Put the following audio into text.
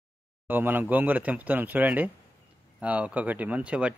మనం గోంగూర తెంపుతున్నాం చూడండి. ఒక్కొక్కటి మంచిగా.